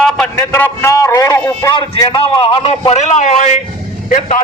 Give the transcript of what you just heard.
બંને તરફના રોડ ઉપર જેના વાહનો પડેલા હોય એ.